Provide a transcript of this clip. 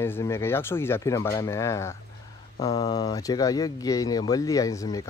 아니습니까? 약속이 잡히는 바람에 제가 여기에 있는 멀리 아니습니까?